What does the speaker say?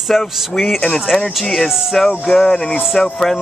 So sweet, and his energy is so good, and he's so friendly.